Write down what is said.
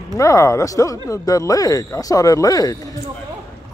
Nah, that's still that leg. I saw that leg.